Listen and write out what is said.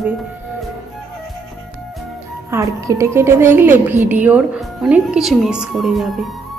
আর কেটে কেটে দেখলে ভিডিওর অনেক কিছু মিস করে যাবে।